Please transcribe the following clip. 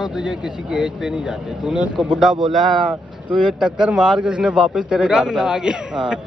तुझे किसी की एज पे नहीं जाते, तूने उसको बुढ़ा बोला है तो ये टक्कर मार के उसने वापस तेरे घर पर। बुरा मना गया। हाँ।